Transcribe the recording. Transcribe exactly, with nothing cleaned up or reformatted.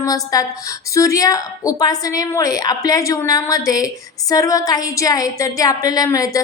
असतात. सूर्य उपासनेमुळे आपल्या जीवनामध्ये सर्व काही जे आहे तर ते आपल्याला मिळतं.